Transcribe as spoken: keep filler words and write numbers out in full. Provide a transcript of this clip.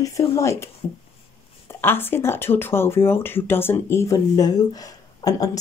I feel like asking that to a twelve-year-old who doesn't even know and